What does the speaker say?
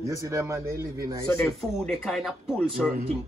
You see them man, they live in So the food, they kind of pull certain thing.